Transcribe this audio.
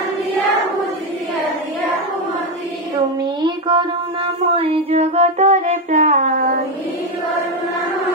তুমি করুণাময় জগতরে প্রাণ।